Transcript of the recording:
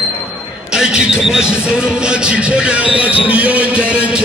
Aiki ka bashi saurin ɓaci, ko da ya ɓaci mai yawan gyaran.